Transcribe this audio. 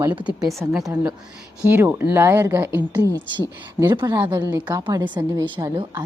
మలుపు తిప్పే సంఘటనలు, హీరో లాయర్గా ఎంట్రీ ఇచ్చి నిరపరాధుల్ని కాపాడే సన్నివేశాలు.